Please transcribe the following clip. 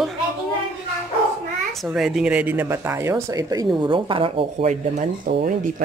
Ready, ready ng Christmas? So, ready ready na ba tayo? So, ito inurong. Parang awkward naman to. Hindi pa.